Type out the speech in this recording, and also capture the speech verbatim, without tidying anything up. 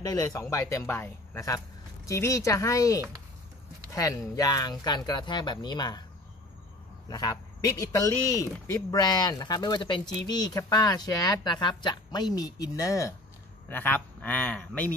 ได้เลย สอง ใบเต็มใบนะครับ Givi จะให้ แผ่นยางกันกระแทกแบบนี้มานะครับปิ๊บอิตาลีปิ๊บแบรนด์นะครับ ไม่ว่าจะเป็น Givi Kappa Shad นะครับ จะไม่มี inner นะครับอ่าไม่มี